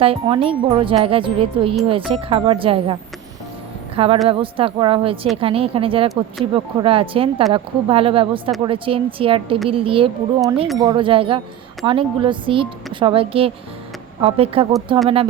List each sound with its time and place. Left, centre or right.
0.0 s a woman's voice: centre